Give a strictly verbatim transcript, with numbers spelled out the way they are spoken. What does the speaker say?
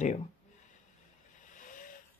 Do.